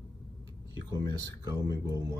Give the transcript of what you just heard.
Que comece calmo igual o mar.